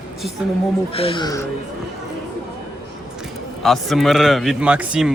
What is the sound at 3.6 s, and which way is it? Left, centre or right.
A man's voice, centre.